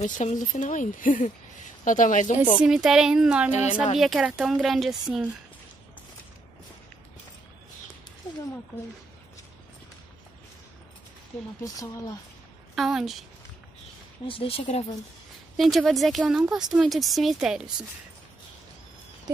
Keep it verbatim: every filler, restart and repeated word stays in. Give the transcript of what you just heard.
Estamos no final ainda. Falta mais um pouco. Esse cemitério é enorme, eu não É enorme. Sabia que era tão grande assim. Deixa eu ver uma coisa. Tem uma pessoa lá. Aonde? Mas deixa gravando. Gente, eu vou dizer que eu não gosto muito de cemitérios.